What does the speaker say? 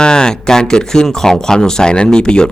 ว่าการเกิดขึ้นของความสงสัยนั้นมีประโยชน์